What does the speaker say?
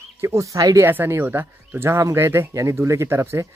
कि उस साइड ही ऐसा नहीं होता। तो जहाँ हम गए थे यानी दूल्हे की तरफ से।